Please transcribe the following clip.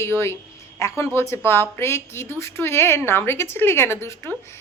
ওই। এখন বলছে বাপরে কি দুষ্টু, হে নাম রেখেছিলি কেন দুষ্টু?